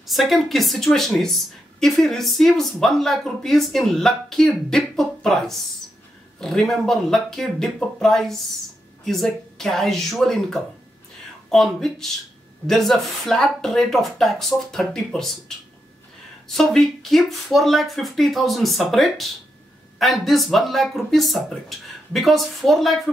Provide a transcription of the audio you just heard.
Second key situation is if he receives 1 lakh rupees in lucky dip prize. Remember, lucky dip prize is a casual income on which there is a flat rate of tax of 30%. So we keep 4,50,000 separate and this 1 lakh rupees separate, because 4,50,000